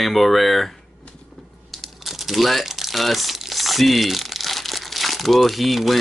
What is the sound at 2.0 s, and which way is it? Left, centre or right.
Crumpling, centre.